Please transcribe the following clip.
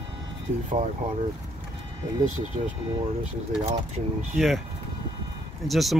D500. And this is just more, this is the options. Yeah. And just some